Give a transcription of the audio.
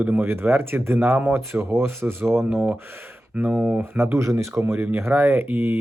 Будемо відверті, Динамо цього сезону, ну, на дуже низькому рівні грає, і